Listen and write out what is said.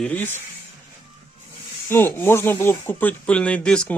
Різ. Ну, можна було б купити пильний диск.